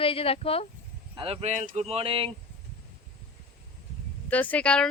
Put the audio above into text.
এই যে দেখো। Hello friends, good morning. তো সে কারণে।